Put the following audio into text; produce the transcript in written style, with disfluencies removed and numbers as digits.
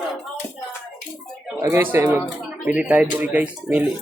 Ah, guys, eh, magbili tayo diri, guys. Mili.